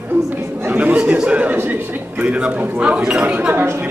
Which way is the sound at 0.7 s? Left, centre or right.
Right.